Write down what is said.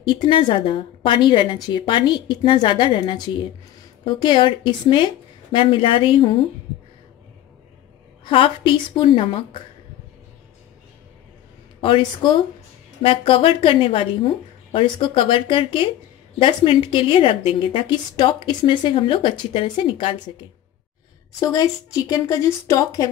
इतना ज़्यादा पानी रहना चाहिए, पानी इतना ज़्यादा रहना चाहिए। ओके, और इसमें मैं मिला रही हूँ हाफ टी स्पून नमक और इसको मैं कवर करने वाली हूँ और इसको कवर करके 10 मिनट के लिए रख देंगे ताकि स्टॉक इसमें से हम लोग अच्छी तरह से निकाल सकें। So guys, chicken का जो स्टॉक है।